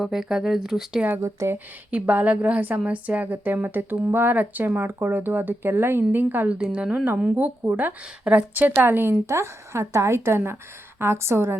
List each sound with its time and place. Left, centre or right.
0.0 s speech: centre
1.2 s speech: right
1.5 s a woman's voice: right
6.5 s a woman's voice: centre
7.3 s speech: right
8.8 s a woman's voice: right
9.2 s speech: right